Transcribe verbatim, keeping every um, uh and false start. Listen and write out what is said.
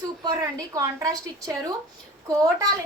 Super అండి. Contrast ఇచ్చారు. కోటాలు.